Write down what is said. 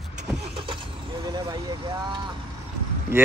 ये विनय भाई है क्या? ये।